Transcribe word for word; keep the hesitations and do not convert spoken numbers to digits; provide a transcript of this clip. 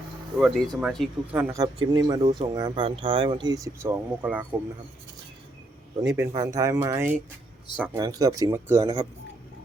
สวัสดีสมาชิกทุกท่านนะครับ คลิปนี้มาดูส่งงานพานท้ายวันที่ สิบสอง มกราคมนะครับ ตัวนี้เป็นพานท้ายไม้สักงานเคลือบสีมะเกลือนะครับ